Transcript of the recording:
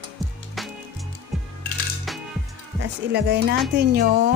Tapos ilagay natin yung